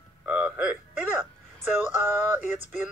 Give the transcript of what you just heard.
Hey. Hey there. So, it's been